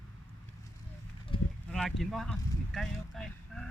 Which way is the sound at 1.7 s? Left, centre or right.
Centre.